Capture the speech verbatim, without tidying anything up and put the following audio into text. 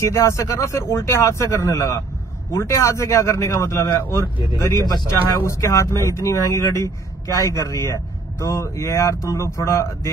सीधे हाथ से कर रहा, फिर उल्टे हाथ से करने लगा। उल्टे हाथ से क्या करने का मतलब है? और ये देखिए कैसे गरीब बच्चा है, साफ कर रहा है। उसके हाथ में इतनी महंगी घड़ी क्या ही कर रही है। तो ये यार तुम लोग थोड़ा।